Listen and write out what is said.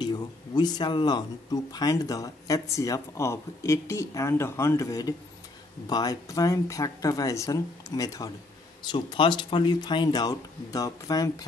Video we shall learn to find the HCF of 80 and 100 by prime factorization method. So first of all we find out the prime